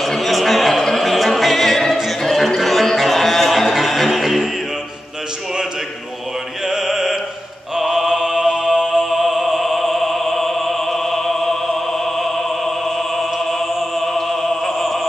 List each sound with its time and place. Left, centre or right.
0.0 s music: centre
6.7 s music: centre
7.7 s mantra: centre
9.2 s opera: centre
14.0 s opera: centre
14.8 s opera: centre